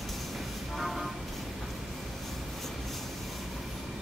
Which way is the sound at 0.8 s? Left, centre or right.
Centre.